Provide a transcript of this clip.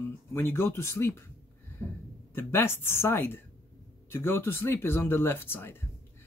When you go to sleep, the best side to go to sleep is on the left side.